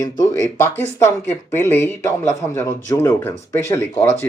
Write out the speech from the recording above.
কিন্তু এই পাকিস্তানকে পেলেই টম ল্যাথাম যেন জ্বলে ওঠেন, স্পেশালি করাচি।